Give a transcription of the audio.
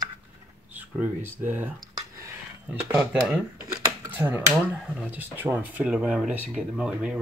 Screw is there. And just plug that in, turn it on, and I just try and fiddle around with this and get the multimeter.